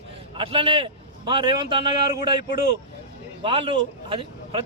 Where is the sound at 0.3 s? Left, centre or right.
Right.